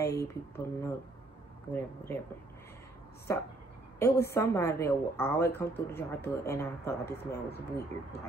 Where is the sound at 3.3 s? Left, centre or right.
Centre.